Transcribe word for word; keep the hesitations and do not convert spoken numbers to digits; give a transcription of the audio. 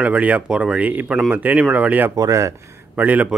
வழியாக போகிற வழி. இப்போ நம்ம தேனிமலை வழியாக போகிற வழியில் போய்.